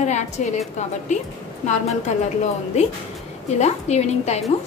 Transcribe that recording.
Add చేయలేదు కాబట్టి normal కలర్లో ఉంది. ఇలా ఈవినింగ్ టైము.